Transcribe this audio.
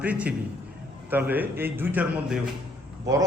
পৃথিবী। তাহলে এই দুইটার মধ্যে বড়।